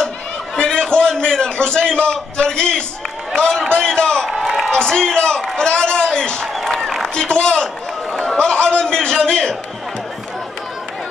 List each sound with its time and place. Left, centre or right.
0.6 s a sound: centre
3.3 s a man's voice: centre
7.6 s a man's voice: centre